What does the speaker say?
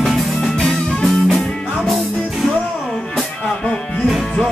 I'm gonna get drunk. I'm gonna get drunk.